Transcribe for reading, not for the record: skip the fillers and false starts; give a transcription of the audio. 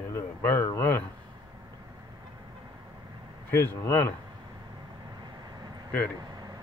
Look, bird running. Pigeon running. Goody.